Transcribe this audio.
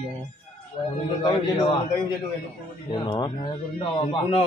Kuno.